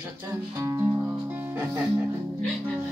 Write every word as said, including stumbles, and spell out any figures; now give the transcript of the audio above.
Je t'aime.